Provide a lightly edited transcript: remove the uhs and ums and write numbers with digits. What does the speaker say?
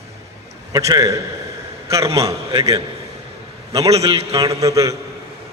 പക്ഷേ കർമ്മ എഗൈൻ നമ്മളിതിൽ കാണുന്നത്.